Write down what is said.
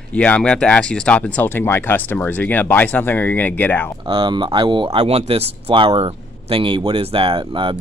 Yeah, I'm going to have to ask you to stop insulting my customers. Are you going to buy something or are you going to get out? I want this flower thingy. What is that?